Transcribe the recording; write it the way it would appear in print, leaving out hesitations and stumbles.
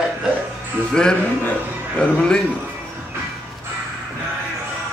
Like that. You feel me? Better believe it.